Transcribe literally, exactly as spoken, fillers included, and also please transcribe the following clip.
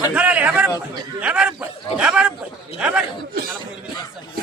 పద్నాలుగు వేల యాభై రూపాయలు, యాభై రూపాయలు, యాభై రూపాయలు, యాభై.